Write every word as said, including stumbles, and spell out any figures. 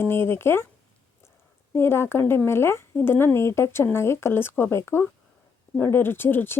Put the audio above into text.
ಇದಕ್ಕೆ. ನೀರು ಹಾಕೊಂಡ ಮೇಲೆ ಇದನ್ನು ನೀಟಾಗಿ ಚೆನ್ನಾಗಿ ಕಲಿಸ್ಕೋಬೇಕು. ನೋಡಿ, ರುಚಿ ರುಚಿ.